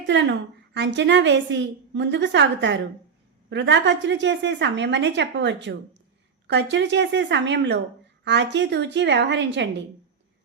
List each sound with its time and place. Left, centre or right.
0.0 s a woman's voice: right